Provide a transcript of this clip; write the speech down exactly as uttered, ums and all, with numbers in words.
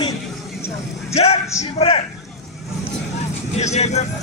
Джек Шибрек.